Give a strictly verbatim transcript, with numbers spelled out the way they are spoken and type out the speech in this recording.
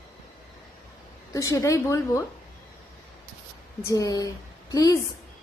তো সেটাই বলবো যে প্লিজ।